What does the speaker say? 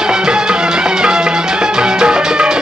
(no speech)